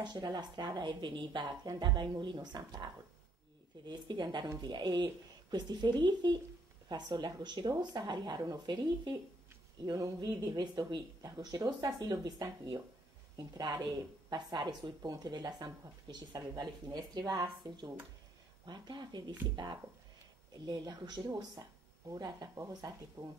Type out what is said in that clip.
C'era la strada che veniva, che andava in Molino San Paolo. I tedeschi andarono via e questi feriti, passò la Croce Rossa, caricarono feriti. Io non vidi questo qui, la Croce Rossa sì, l'ho vista anch'io, entrare, passare sul ponte della San Paolo, perché ci aveva le finestre basse giù. Guardate, disse Babbo, la Croce Rossa, ora tra poco salta il ponte.